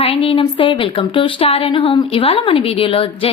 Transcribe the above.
Hi అండి, నమస్తే. Welcome to Star and Home. ఇవాళ మన వీడియోలో.